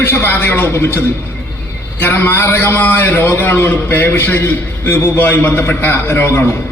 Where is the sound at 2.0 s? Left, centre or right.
Left.